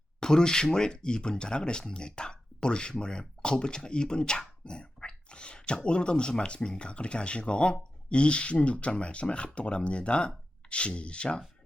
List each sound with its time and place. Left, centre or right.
0.2 s speech: centre